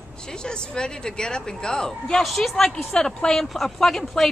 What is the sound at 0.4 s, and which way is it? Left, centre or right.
Speech, centre.